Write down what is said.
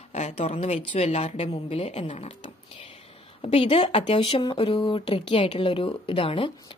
തുറന്നു വെച്ചു എല്ലാവരുടെ മുമ്പിൽ എന്നാണ് അർത്ഥം. അപ്പോൾ ഇത് അത്യാവശ്യം ഒരു ട്രിക്കി ആയിട്ടുള്ളൊരു ഇതാണ്.